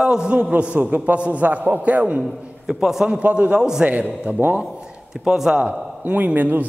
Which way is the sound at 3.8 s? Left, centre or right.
Right.